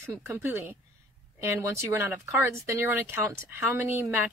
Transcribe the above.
completely. And once you run out of cards, then you're going to count how many matches.